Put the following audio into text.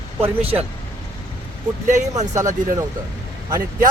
Permission कुठल्याही माणसाला दिलं नव्हतं आणि त्या.